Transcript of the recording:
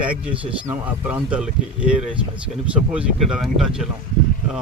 Tag చేసేసినాం ఆ ప్రాంతాలకి ఏ rice mills కానీ. సపోజ్ ఇక్కడ వెంకటాచలం.